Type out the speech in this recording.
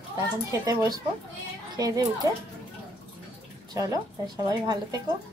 এখন খেতে বসবো, খেয়ে দিয়ে উঠে চলো। তাই সবাই ভালো থেকো।